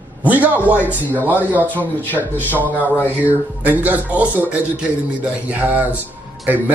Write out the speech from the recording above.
We got White Tee. A lot of y'all told me to check this song out right here. And you guys also educated me that he has a